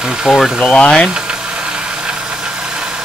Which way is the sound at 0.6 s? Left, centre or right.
Left.